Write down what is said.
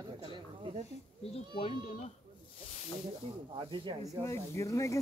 ये जो पॉइंट है ना, इसमें गिरने के।